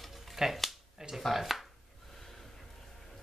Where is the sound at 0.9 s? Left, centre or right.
Centre.